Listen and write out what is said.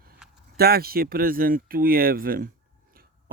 Tak się prezentuje w